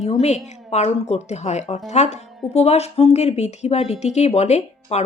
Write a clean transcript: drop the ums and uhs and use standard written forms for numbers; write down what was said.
নিয়মে পালন করতে হয়, অর্থাৎ উপবাস ভঙ্গের বিধি বা রীতিকেই বলে।